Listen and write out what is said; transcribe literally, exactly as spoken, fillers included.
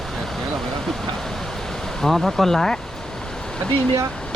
อ๋อพักก่อนละ อดีเนี่ย